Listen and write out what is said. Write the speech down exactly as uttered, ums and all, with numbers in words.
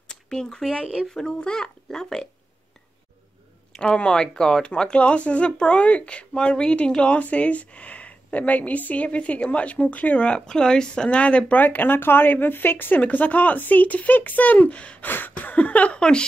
Being creative and all that. Love it. Oh my God, my glasses are broke. My reading glasses. They make me see everything much more clearer up close, and now they're broke and I can't even fix them because I can't see to fix them. Oh,